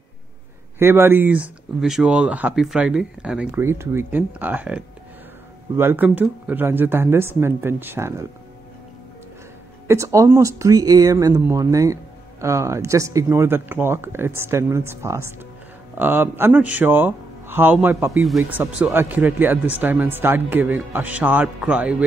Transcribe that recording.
Hey buddies, wish you all a happy Friday and a great weekend ahead. Welcome to Ranjith and his MinPin channel. It's almost 3 a.m. in the morning. Just ignore that clock, it's 10 minutes past. I'm not sure how my puppy wakes up so accurately at this time and start giving a sharp cry.